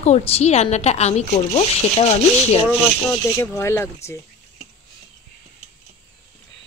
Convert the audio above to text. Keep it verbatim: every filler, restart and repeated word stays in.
করছি রান্নাটা আমি করব, সেটাও আমি শেয়ার করব। দেখে ভয় লাগছে।